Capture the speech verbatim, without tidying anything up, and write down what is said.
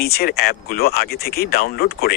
নিচের অ্যাপগুলো আগে থেকেই ডাউনলোড করে।